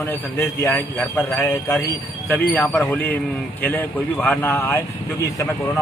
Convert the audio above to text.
संदेश दिया है कि घर पर रह कर ही सभी यहाँ पर होली खेलें, कोई भी बाहर ना आए, क्योंकि इस समय कोरोना।